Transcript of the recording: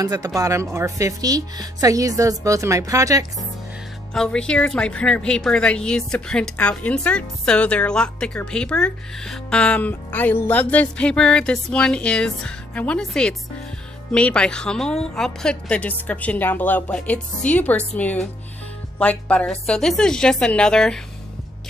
At the bottom are 50. So I use those both in my projects. Over here is my printer paper that I use to print out inserts. So they're a lot thicker paper. I love this paper. This one is, I want to say it's made by Hummel. I'll put the description down below, but it's super smooth like butter. So this is just another